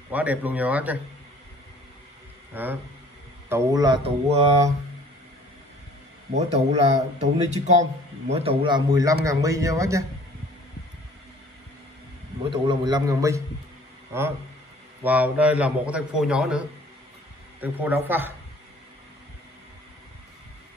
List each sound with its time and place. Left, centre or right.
0.1 s a man's voice: centre
2.5 s a man's voice: centre
6.3 s a man's voice: right
12.4 s a man's voice: centre
15.0 s a man's voice: centre